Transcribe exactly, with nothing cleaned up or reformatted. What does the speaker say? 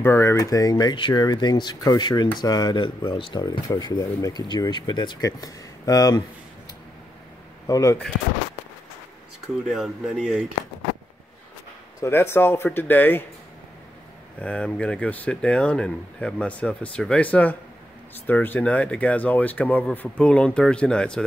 Burr everything, make sure everything's kosher inside. Uh, well, it's not really kosher, that would make it Jewish, but that's okay. Um, oh, look, it's cooled down, ninety-eight. So that's all for today. I'm gonna go sit down and have myself a cerveza. It's Thursday night. The guys always come over for pool on Thursday night, so.